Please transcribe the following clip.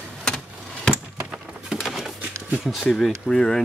You can see the rear